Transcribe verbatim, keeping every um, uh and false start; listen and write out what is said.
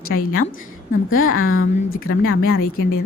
ഇല്ല, നമുക്ക് വിക്രമിന്റെ അമ്മയെ അറിയിക്കേണ്ടതെന്ന്.